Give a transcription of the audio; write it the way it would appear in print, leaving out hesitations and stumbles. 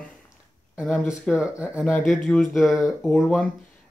And I'm just and I did use the old one.